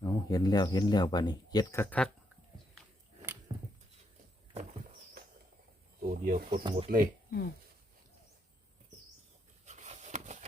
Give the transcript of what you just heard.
เอาเห็นแล้วเห็นแล้วบัดนี้เจ็ดคักคักๆตัวเดียวกดหมดเลย อืม